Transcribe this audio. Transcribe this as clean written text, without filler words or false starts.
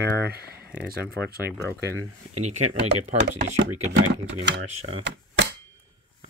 Here is unfortunately broken, and you can't really get parts of these Eureka vacuums anymore, so.